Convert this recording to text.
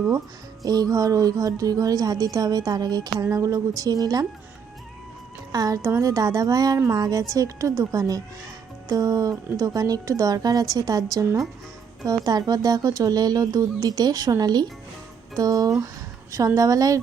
এই ঘর ওই ঘর দুই ঘরে ঝাড় দিতে হবে, তার আগে খেলনাগুলো গুছিয়ে নিলাম। আর তোমাদের দাদাভাই আর মা গেছে একটু দোকানে, তো দোকানে একটু দরকার আছে তার জন্য। তো তারপর দেখো চলে এলো দুধ দিতে সোনালি। তো সন্ধ্যাবেলায়।